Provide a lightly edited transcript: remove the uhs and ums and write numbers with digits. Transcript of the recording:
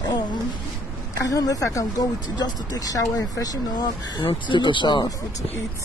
I don't know if I can go with you just to take shower and freshen up. You want to take a shower? Good food to eat.